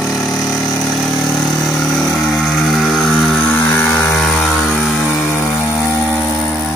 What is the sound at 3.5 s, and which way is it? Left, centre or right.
Vehicle, left.